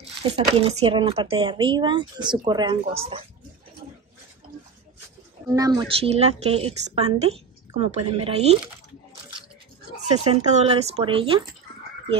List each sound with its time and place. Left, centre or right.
0.0 s speech: centre
5.5 s a woman's voice: centre
10.1 s a woman's voice: right